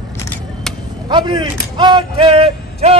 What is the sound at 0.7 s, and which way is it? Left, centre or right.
Chop, centre.